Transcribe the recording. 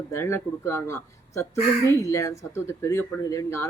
பலனை கொடுக்குறாங்களாம். சத்துவமே இல்லை, அந்த சத்துவத்தை பெருகப்படுங்க தேவன். நீங்கள்.